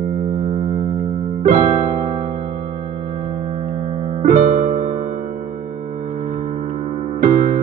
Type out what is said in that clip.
(no speech)